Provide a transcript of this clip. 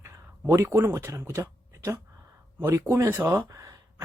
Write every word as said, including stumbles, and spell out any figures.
머리 꼬는 것처럼, 그죠? 됐죠? 머리 꼬면서.